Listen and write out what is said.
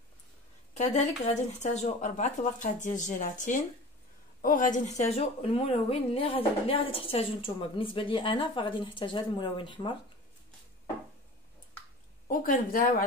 كذلك غادي نحتاجو 4 الورقات ديال الجيلاتين، وغادي نحتاجو الملون اللي غادي تحتاجو نتوما. بالنسبة لي أنا فغادي نحتاج هذا الملون أحمر. وكنبداو.